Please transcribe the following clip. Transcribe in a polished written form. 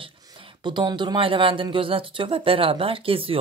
Bu dondurmayla Wendy'nin gözüne tutuyor ve beraber geziyor.